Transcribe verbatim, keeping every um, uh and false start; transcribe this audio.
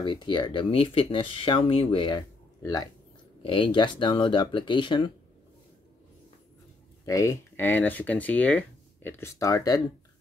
It here, the Mi Fitness Xiaomi Wear Lite. Okay, just download the application. Okay, and as you can see here, it restarted.